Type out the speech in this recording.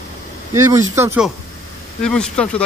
1분 13초. 1분 13초.